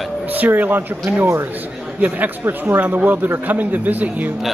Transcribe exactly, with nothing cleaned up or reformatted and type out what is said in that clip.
Serial entrepreneurs. You have experts from around the world that are coming to visit you. Yeah.